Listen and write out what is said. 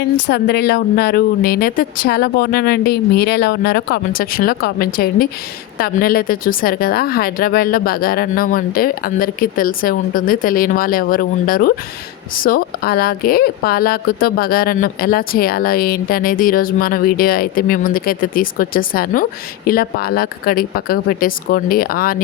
Friends, అందరు ఎలా ఉన్నారు? నేనైతే చాలా బాగున్నానండి. మీరు ఎలా ఉన్నారో కామెంట్ సెక్షన్లో కామెంట్ చేయండి. తమ్నెల్ అయితే చూసారు కదా, హైదరాబాద్లో బగారన్నం అంటే అందరికీ తెలిసే ఉంటుంది, తెలియని వాళ్ళు ఎవరు ఉండరు. సో అలాగే పాలాకుతో బగారన్నం ఎలా చేయాలో ఏంటి అనేది ఈరోజు మన వీడియో అయితే మీ ముందుకైతే తీసుకొచ్చేసాను. ఇలా పాలాకు కడిగి పక్కకు పెట్టేసుకోండి.